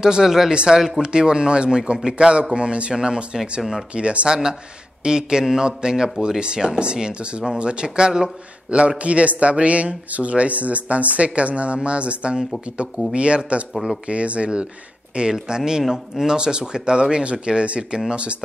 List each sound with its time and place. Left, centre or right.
0.0 s speech: centre
5.0 s speech: centre
8.6 s a man's voice: right